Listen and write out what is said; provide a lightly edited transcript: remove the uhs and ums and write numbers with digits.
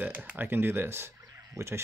I can do this, which I